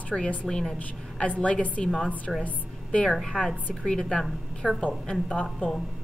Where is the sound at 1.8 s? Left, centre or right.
Centre.